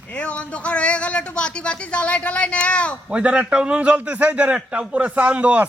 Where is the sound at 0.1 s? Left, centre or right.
Centre.